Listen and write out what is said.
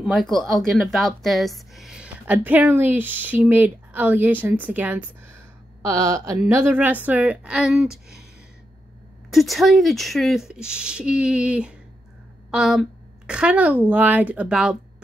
Michael Elgin about this. Apparently, she made allegations against another wrestler, and to tell you the truth, she kind of lied about